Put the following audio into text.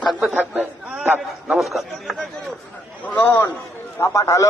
থাকবে থাকবে থাক। নমস্কার। হ্যালো।